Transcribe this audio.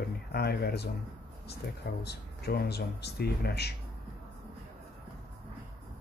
Iverson, Stackhouse, Johnson, Steve Nash.